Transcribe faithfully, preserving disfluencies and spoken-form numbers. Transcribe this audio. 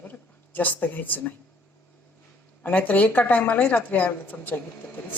बरं का, जास्त घ्यायचं नाही. आणि नाहीतर एका टायमालाही रात्री अर्धा चमचा घेतलं तरी.